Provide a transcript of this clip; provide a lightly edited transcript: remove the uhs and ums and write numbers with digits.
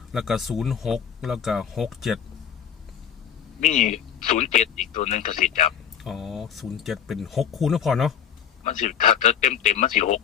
แล้วก็06แล้วก็67 มี07อีกตัวหนึ่งถ้าสิจับ อ๋อ07เป็นหกคู่นะพ่อเนาะ มันสิถ้าเต็มเต็มๆมันสิหก